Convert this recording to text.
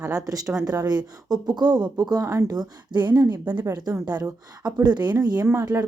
అదృష్టవంతురాలు, ఒప్పుకో ఒప్పుకో అంటూ రేణుని ఇబ్బంది పెడుతూ ఉంటారు. అప్పుడు రేణు ఏం మాట్లాడు.